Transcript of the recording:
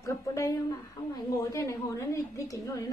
Gập ở đây không ạ? Không phải ngồi trên này, hồi nó đi chỉnh rồi.